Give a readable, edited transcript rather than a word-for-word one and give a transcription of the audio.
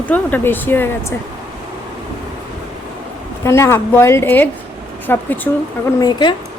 দুটো, ওটা বেশি হয়ে গেছে। এখানে half boiled egg সব কিছু এখন মেয়েকে।